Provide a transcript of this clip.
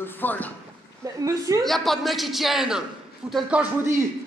Folle. Mais monsieur? Y a pas de mec qui tienne. Foutez le camp, je vous dis.